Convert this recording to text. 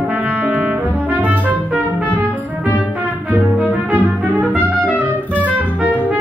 (no speech)